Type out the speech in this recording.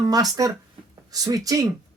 Master switching.